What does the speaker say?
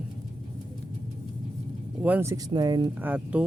169 2.